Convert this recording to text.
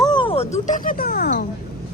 ও 2 টাকা দাম।